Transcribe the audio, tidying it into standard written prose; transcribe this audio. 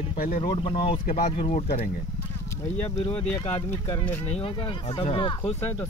पहले रोड बनवाओ, उसके बाद फिर वोट करेंगे। भैया विरोध एक आदमी करने से नहीं होगा। सब लोग खुश हैं तो।